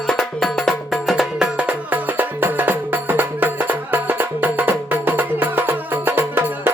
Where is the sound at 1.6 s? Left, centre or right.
Centre.